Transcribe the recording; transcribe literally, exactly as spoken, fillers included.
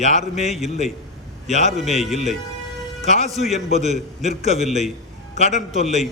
யாருமே இல்லை, யாருமே இல்லை. காசு என்பது நிற்கவில்லை, கடன் தொல்லை.